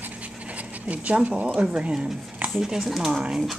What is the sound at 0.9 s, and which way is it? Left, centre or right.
Speech, right.